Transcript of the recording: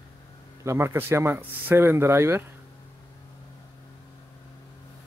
La marca se llama Seven Driver.